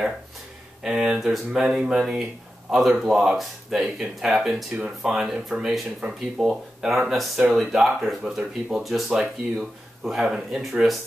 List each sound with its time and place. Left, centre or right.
0.8 s speech: centre
7.1 s speech: centre